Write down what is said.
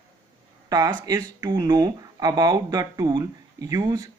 Task is to know about the tool use.